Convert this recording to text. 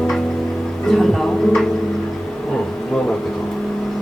잘 나와? 응, 누나 이렇게 더.